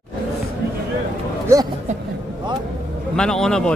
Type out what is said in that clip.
Mana ona bola.